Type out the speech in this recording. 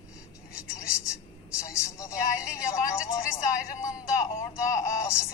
Şimdi bir turist sayısında da Yerli yabancı turist ayrımında orada Nasıl?